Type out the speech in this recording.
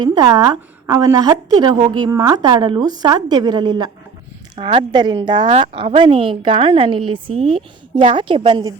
ಅವನ ಹತ್ತಿರ ಹೋಗಿ ಮಾತಾಡಲು ಸಾಧ್ಯವಿರಲಿಲ್ಲ. ಆದ್ದರಿಂದ ಅವನೇ ಗಾಣ ನಿಲ್ಲಿಸಿ, ಯಾಕೆ ಬಂದಿದ್ದೀ?